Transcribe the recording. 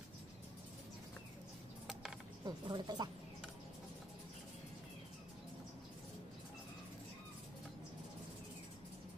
Nahulog pa isa.